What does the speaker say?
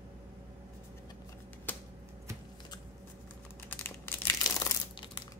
(no speech)